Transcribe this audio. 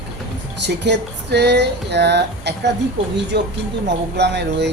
সেক্ষেত্রে একাধিক অভিযোগ কিন্তু নবগ্রামে রয়েছে।